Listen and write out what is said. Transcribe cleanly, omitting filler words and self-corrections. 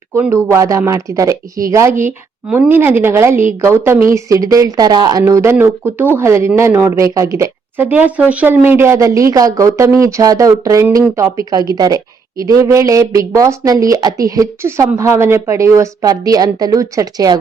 ಕೊಂಡು ವಾದ ಮಾಡ್ತಿದ್ದಾರೆ. ಹೀಗಾಗಿ ಮುಂದಿನ ದಿನಗಳಲ್ಲಿ ಗೌತಮಿ ಸಿಡಿದೇಳ್ತಾರಾ ಅನ್ನುವುದನ್ನು ಕುತೂಹಲದಿಂದ ನೋಡಬೇಕಾಗಿದೆ. ಸದ್ಯ social ಮೀಡಿಯಾದಲ್ಲೀಗ Gautami Jadhav trending topic ಆಗಿದ್ದಾರೆ. ಇದೇ ವೇಳೆ ಬಿಗ್ ಬಾಸ್ನಲ್ಲಿ ಅತಿ ಹೆಚ್ಚು ಸಂಭಾವನೆ ಪಡೆಯುವ ಸ್ಪರ್ಧಿ ಅಂತಲೂ ಚರ್ಚೆಯಾಗುತ್ತಿದೆ.